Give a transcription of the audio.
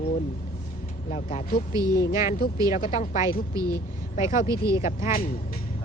น เราก็ทุกปีงานทุกปีเราก็ต้องไปทุกปีไปเข้าพิธีกับท่าน